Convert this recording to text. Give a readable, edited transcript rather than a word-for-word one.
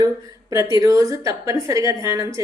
ప్రతిరోజు తప్పనిసరిగా ధ్యానం.